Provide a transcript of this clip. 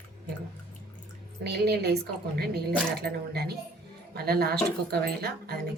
నీళ్ళు నీళ్ళు వేసుకోకుండా నీళ్ళు నీళ్ళు అట్లనే ఉండని, మళ్ళీ లాస్ట్కి ఒకవేళ అది మీకు.